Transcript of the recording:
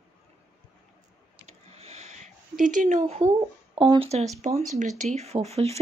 Did you know who owns the responsibility for fulfilling?